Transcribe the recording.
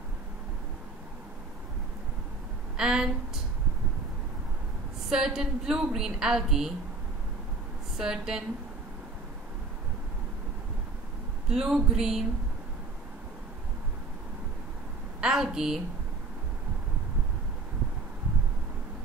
And certain blue-green algae,